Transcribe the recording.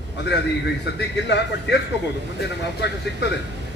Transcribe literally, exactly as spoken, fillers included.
ಆದರೆ ಅದು ಈಗ ಈ ಸದ್ಯಕ್ಕಿಲ್ಲ, ಬಟ್ ಸೇರಿಸ್ಕೋಬಹುದು, ಮುಂದೆ ನಮ್ಗೆ ಅವಕಾಶ ಸಿಗ್ತದೆ.